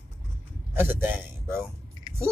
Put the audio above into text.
That's a thing, bro.